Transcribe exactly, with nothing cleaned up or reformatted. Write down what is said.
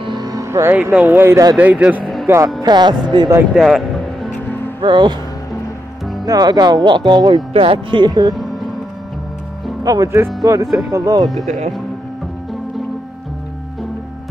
Bro, ain't no way that they just got past me like that. Bro. Now I gotta walk all the way back here. I was just going to say hello to them.